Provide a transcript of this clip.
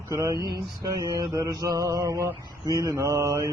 Українська є держава, вільна.